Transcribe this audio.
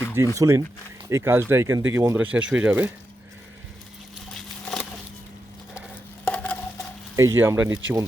যে ইনসুলিন, এই কাজটা এখান থেকে বন্ধুরা শেষ হয়ে যাবে। এই যে আমরা নিচ্ছি বন্ধু।